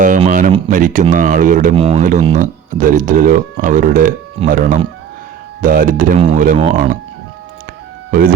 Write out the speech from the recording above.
ശതമാനം മരിക്കുന്ന ആളുകളുടെ മൂന്നിലൊന്ന് ദരിദ്രരോ അവരുടെ മരണം ദാരിദ്ര്യം മൂലമോ ആണ്. ഒരു